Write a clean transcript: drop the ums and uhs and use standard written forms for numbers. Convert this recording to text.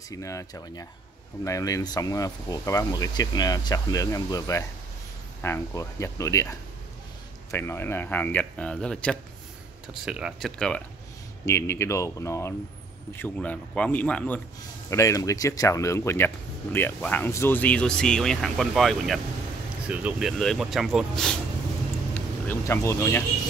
Xin chào cả nhà. Hôm nay em lên sóng phục vụ các bác một cái chiếc chảo nướng em vừa về, hàng của Nhật nội địa. Phải nói là hàng Nhật rất là chất, thật sự là chất các bạn. Nhìn những cái đồ của nó nói chung là nó quá mỹ mãn luôn. Ở đây là một cái chiếc chảo nướng của Nhật nội địa của hãng Zojirushi các bác nhé, hãng con voi của Nhật, sử dụng điện lưới 100V, lưới 100V các bác nhé.